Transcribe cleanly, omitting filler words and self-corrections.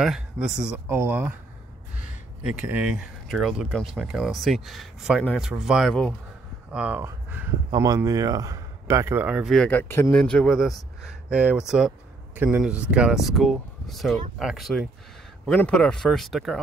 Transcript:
This is Ola, aka Gerald with Gumsmack LLC, Fight Nights Revival. I'm on the back of the RV. I got Kid Ninja with us. Hey, what's up? Kid Ninja just got out of school. So actually, we're gonna put our first sticker